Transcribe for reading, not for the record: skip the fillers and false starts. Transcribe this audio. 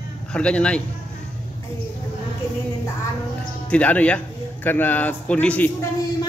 Harganya naik. Mungkin ini ndak anu. Tidak anu ya, karena kondisi. Sudah.